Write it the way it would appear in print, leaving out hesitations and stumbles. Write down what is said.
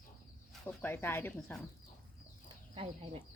กบไก่ตายเด้อมื้อเช้า ไก่ไผแม่